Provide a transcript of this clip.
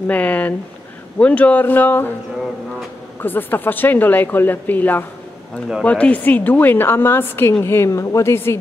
Man. Buongiorno. Buongiorno. Cosa sta facendo lei con la pila? Allora, What is he doing? I'm asking him. What is he